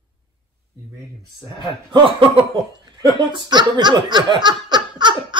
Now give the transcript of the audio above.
You made him sad. Oh, don't scare me like that.